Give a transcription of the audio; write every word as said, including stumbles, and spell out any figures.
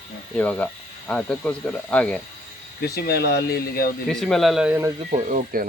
ಇವಾಗ. ಅದಕ್ಕೋಸ್ಕರ ಹಾಗೆ. ಕೃಷಿ ಮೇಳ ಅಲ್ಲಿ ಇಲ್ಲಿಗೆ ಯಾವ್ದು? ಕೃಷಿ ಮೇಳ ಎಲ್ಲ ಏನಾದ್ರು ಹೋಗ್ತೇವೆ.